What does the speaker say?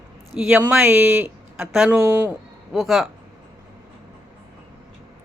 ఈ అమ్మాయి తను ఒక.